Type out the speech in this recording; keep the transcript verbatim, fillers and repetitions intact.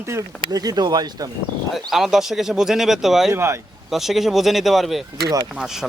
লিখি দেবো ভাই স্টাম্পে। আমার দর্শক এসে বুঝে নেবে তো ভাই? জি ভাই। দর্শক এসে বুঝে নিতে পারবে। জি ভাই। মাশাআল্লাহ।